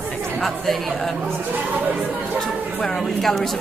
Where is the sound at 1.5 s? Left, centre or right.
Right.